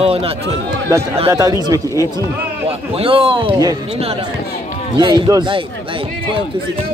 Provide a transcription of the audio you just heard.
No, not 20. That at least make it 18. What? No. Yeah. Yeah, he does. Like 12 to 16.